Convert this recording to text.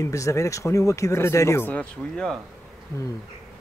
بزاف، هذاك سخونين هو كيبرد عليهم. صغير شوية.